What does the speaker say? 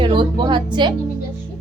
রোদ পোহাচ্ছে।